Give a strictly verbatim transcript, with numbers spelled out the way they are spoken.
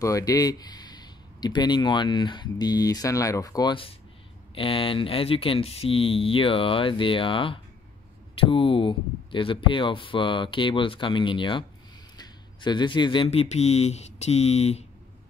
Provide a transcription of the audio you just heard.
Per day, depending on the sunlight, of course. And as you can see here, there are two, there's a pair of uh, cables coming in here. So this is M P P T.